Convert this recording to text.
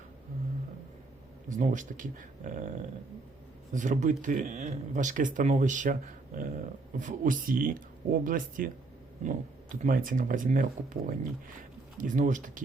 Знову ж таки, зробити важке становище в усій області, ну, тут мається на увазі не окупованій, і знову ж таки.